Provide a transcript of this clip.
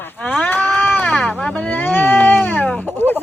มาไปแล้ว